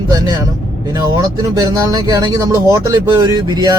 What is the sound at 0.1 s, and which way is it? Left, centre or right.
A man's voice, centre.